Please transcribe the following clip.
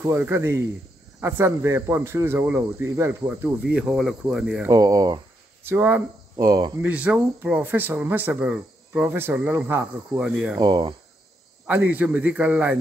Khual ka ni, a chanve pawn hril zo lo tih vel phuahtu V Hall a khua nia. Chuan Mizo Professor hmasa ber Professor Lalnghaka khua nia. Ani chu medical line.